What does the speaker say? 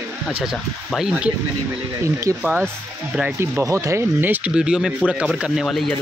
अच्छा भाई, इनके पास वैरायटी बहुत है। नेक्स्ट वीडियो में पूरा कवर करने वाले। ये।